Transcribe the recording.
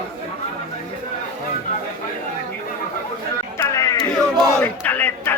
তালে তালে।